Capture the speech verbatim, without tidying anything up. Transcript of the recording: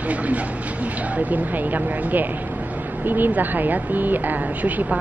裏邊係咁樣嘅，呢邊就係一啲誒、uh, sushi bar。